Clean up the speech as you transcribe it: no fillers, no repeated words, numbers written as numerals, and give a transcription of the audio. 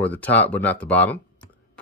For the top, but not the bottom.